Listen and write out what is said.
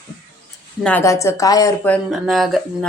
नागाचं काय अर्पण.